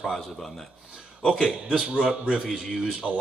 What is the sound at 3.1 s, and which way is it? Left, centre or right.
Speech, left.